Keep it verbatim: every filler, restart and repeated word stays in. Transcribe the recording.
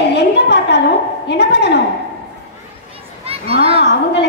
எங்க பார்த்தாலும் என்ன பண்ணணும்? ஆ, அவங்களை.